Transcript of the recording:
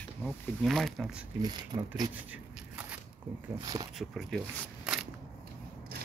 Но поднимать надо сантиметров на 30. Какую-нибудь конструкцию проделать.